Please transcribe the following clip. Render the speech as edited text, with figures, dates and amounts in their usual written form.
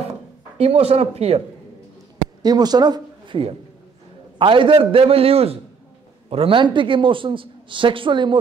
Emotion of fear. Emotion of fear. Either they will use romantic emotions, sexual emotions.